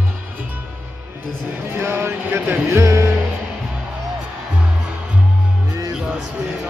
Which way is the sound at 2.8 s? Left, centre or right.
Right.